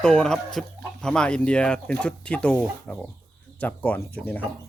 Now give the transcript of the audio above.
โตนะครับ ชุดพม่าอินเดียเป็นชุดที่โตครับผมจับก่อนชุดนี้นะครับ